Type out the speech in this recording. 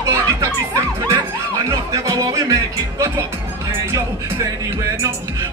But it a be sent to death. Enough never what we make it. But what? Hey yo, say the way now.